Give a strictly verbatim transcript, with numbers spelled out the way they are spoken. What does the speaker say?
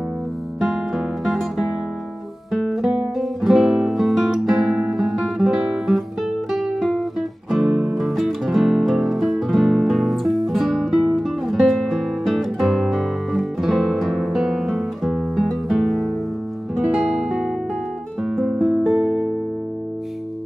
(no speech)